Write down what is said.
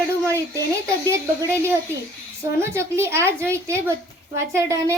મળ્યું. તેની તબિયત બગડેલી હતી. સોનુ ચકલી આ જોઈ તે વાછરડાને.